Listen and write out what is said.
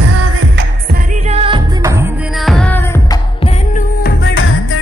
सारी रात नींद ना आवे, मैनू बड़ा।